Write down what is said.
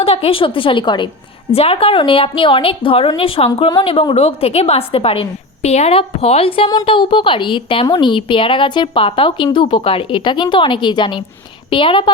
তাকে শক্তিশালী করে, যার কারণে আপনি অনেক ধরনের সংক্রমণ এবং রোগ থেকে বাঁচতে পারেন। পেয়ারা ফল যেমনটা উপকারী, তেমনই পেয়ারা গাছের পাতাও কিন্তু উপকার, এটা কিন্তু অনেকেই জানে। পেয়ারা।